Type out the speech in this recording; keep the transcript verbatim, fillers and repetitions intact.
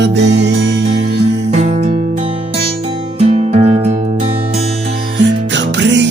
Та при.